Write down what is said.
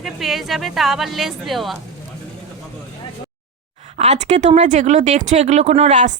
পেয়ে যাবে, তা আবার লেস দেওয়া। আজকে তোমরা যেগুলো দেখছো এগুলো কোনো রাস্তা।